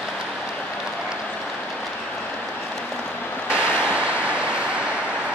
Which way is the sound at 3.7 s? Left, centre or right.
Left.